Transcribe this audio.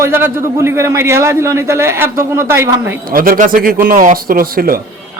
ওই জায়গায় যদি গুলি করে মারি হেলা দিল নি, তাহলে এত কোনো দায়ভার নাই। ওদের কাছে কি কোনো অস্ত্র ছিল?